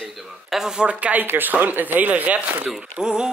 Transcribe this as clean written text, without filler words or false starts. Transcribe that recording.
Even voor de kijkers, gewoon het hele rap gedoe. Hoe